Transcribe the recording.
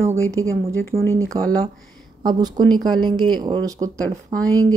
हो गई थी कि मुझे क्यों नहीं निकाला। अब उसको निकालेंगे और उसको तड़फाएंगे।